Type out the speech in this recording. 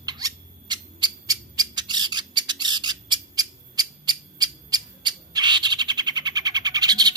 (no speech)